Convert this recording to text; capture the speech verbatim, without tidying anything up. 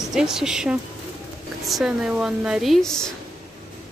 Здесь еще цены вон на рис.